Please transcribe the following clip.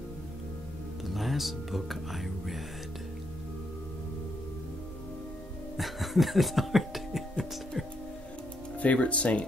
The last book I read. That's hard to answer. Favorite saint?